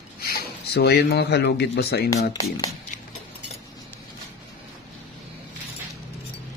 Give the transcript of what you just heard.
So, ayan mga kalugit, basahin natin.